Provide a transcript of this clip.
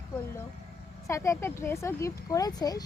করলো, সাথে একটা ড্রেসও গিফট করেছে।